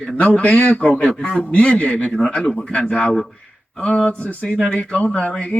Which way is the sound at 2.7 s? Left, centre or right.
Left.